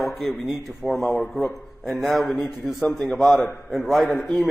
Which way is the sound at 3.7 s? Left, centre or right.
Centre.